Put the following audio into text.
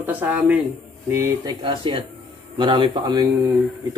Sa amin ni Tek Asi at marami pa kaming ito.